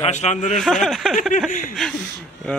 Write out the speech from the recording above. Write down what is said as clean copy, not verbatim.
Taçlandırırsa.